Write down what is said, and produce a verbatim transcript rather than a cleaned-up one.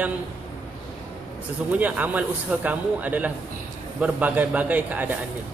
Sesungguhnya amal usaha kamu adalah berbagai-bagai keadaannya.